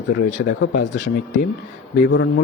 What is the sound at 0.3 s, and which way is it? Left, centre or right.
A man's voice, left.